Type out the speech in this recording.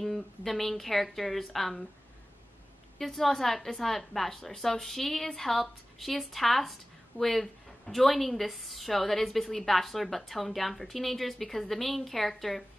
The main character's it's not Bachelor. So she is tasked with joining this show that is basically Bachelor but toned down for teenagers, because the main character